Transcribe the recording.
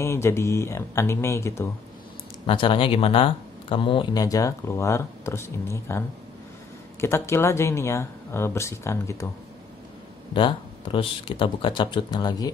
Jadi anime gitu. Nah, caranya gimana? Kamu ini aja keluar, terus ini kan kita kill aja ini ya, bersihkan gitu. Udah, terus kita buka CapCutnya lagi.